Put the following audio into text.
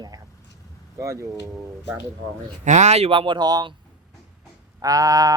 ไหนครับ ก็อยู่บางบัวทองนี่ อยู่บางบัวทอง